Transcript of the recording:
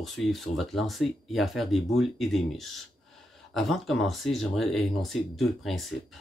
Poursuivre sur votre lancée et à faire des boules et des miches. Avant de commencer, j'aimerais énoncer deux principes.